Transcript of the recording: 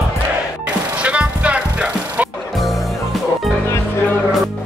Що нам вдасться.